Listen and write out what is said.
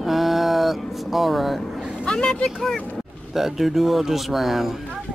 It's alright. I'm at the cart. That Doduo just ran.